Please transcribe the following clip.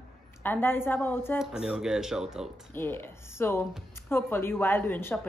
And that is about it. And you'll get a shout out. Yeah. So hopefully while doing shopping.